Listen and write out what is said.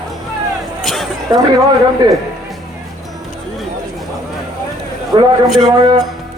Committee வாங்க, committee விழா committee வாங்க.